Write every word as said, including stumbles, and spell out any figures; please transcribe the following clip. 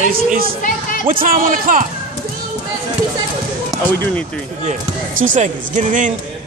It's, it's what time on the clock? Oh, we do need three. Yeah, two seconds. Get it in.